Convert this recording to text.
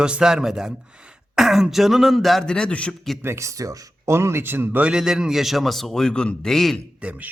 Göstermeden canının derdine düşüp gitmek istiyor. Onun için böylelerin yaşaması uygun değil demiş.